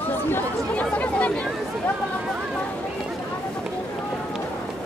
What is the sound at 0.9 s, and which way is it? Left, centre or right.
Chatter, left.